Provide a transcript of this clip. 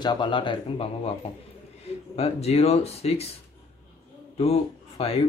Job allot ஆயிருக்குன்னு நம்ம பார்ப்போம். இப்போ 0625.